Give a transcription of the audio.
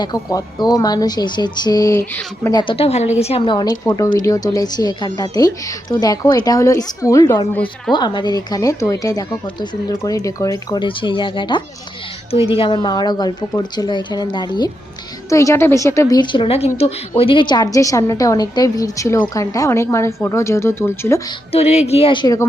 দেখো কত মানুষ এসেছে, মানে এতটা ভালো লেগেছে। আমরা অনেক ফটো ভিডিও তুলেছি এখানটাতেই। তো দেখো এটা হলো স্কুল ডন বস্কো আমাদের এখানে। তো এটাই দেখো কত সুন্দর করে ডেকোরেট করেছে এই জায়গাটা। তো এইদিকে আমার মা ওরা গল্প করছিল এখানে দাঁড়িয়ে। তো এই জায়গাটা বেশি একটা ভিড় ছিল না, কিন্তু ওইদিকে চার্চের সামনেটা অনেকটাই ভিড় ছিল। ওখানটায় অনেক মানুষ ফটো যেহেতু তুলছিল, তো ওইদিকে গিয়ে আর সেরকম।